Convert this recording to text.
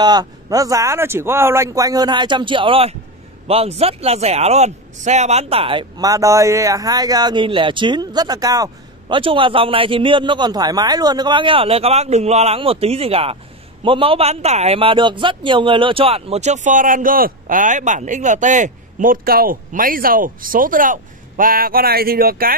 Nó giá nó chỉ có loanh quanh hơn 200 triệu thôi. Vâng, rất là rẻ luôn. Xe bán tải mà đời 2009 rất là cao. Nói chung là dòng này thì niên nó còn thoải mái luôn đấy các bác nhá. Nên các bác đừng lo lắng một tí gì cả. Một mẫu bán tải mà được rất nhiều người lựa chọn, một chiếc Ford Ranger, đấy, bản XLT, một cầu, máy dầu, số tự động. Và con này thì được cái